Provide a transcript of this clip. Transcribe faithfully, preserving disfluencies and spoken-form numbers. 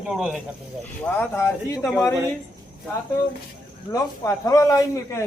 જોડો છે સરપંચ સાહેબ. વાત સાચી તમારી. આ તો બ્લોક પાથરવા લાવી મૂકે.